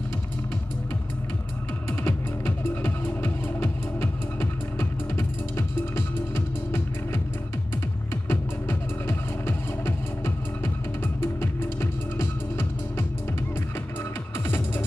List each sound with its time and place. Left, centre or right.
1.9 s music: left
8.3 s music: left
14.4 s music: left